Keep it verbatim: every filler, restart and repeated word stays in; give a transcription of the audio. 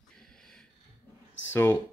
So.